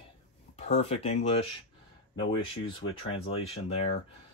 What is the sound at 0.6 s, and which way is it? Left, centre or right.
Speech, centre.